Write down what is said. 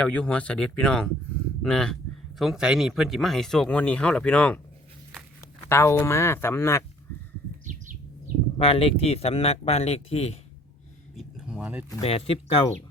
อยู่หัวเสด็จพี่น้อง นะสงสัยนี่เพิ่นจิมาให้โชคงวดนี้เฮาล่ะพี่น้อง เต่ามาสำนัก บ้านเลขที่สำนักบ้านเลขที่ ปิดหัวเลย 89